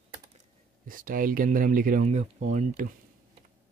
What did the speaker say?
Style के अंदर हम लिख रहे होंगे फॉन्ट।